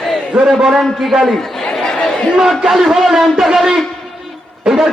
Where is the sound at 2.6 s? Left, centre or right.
Centre.